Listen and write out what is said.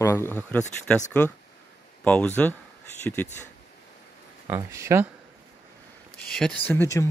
Dacă vreau să citească, pauză și citiți. Așa. Și haideți să mergem.